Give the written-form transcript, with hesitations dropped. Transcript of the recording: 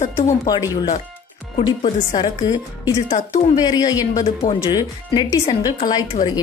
தத்துவம் பாடியுள்ளார். குடிப்பது சரக்கு, இதில் தத்துவம் வேறையா என்பது போன்று நெட்டிசன்கள் கலாய்த்து வருகின்றனர்.